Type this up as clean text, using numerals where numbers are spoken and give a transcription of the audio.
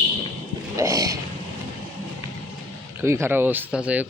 খুবই খারাপ অবস্থা। যাই হোক।